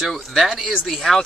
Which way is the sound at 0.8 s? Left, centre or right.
Centre.